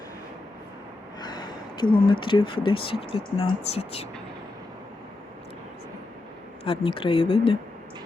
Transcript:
Кілометрів 10-15. Гарні краєвиди.